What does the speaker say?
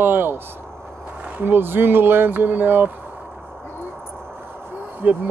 Miles. And we'll zoom the lens in and out. Get